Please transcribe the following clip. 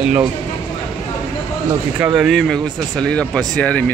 En lo que cabe a mí me gusta salir a pasear y mirar.